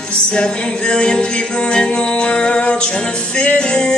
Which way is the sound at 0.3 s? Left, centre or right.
Left.